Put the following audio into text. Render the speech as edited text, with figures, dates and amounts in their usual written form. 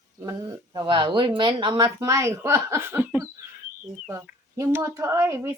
มันเขาว่าอุ้ยเหม็นเอามาทำไมว่า ยังมัวเถอะเอ้ยวิ